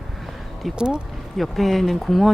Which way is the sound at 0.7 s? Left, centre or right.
Right.